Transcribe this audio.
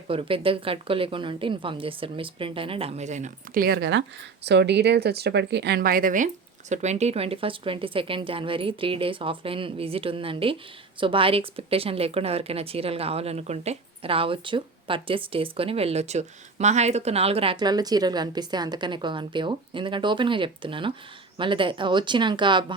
పెద్దగా కట్టుకోలేకుండా ఉంటే ఇన్ఫామ్ చేస్తారు, మిస్ప్రింట్ అయినా డ్యామేజ్ అయినా. క్లియర్ కదా? సో డీటెయిల్స్ వచ్చేటప్పటికి, and by the way, so 20, 21st, 22nd January 3 days offline visit ఉందండి. సో భారీ ఎక్స్పెక్టేషన్ లేకుండా ఎవరికైనా చీరలు కావాలనుకుంటే రావచ్చు, పర్చేస్ చేసుకొని వెళ్ళొచ్చు. మహా అయితే ఒక 4 ర్యాక్లలో చీరలు కనిపిస్తాయి, అంతకన్నా ఎక్కువ కనిపించవు. ఎందుకంటే ఓపెన్గా చెప్తున్నాను. మళ్ళీ వచ్చినాక.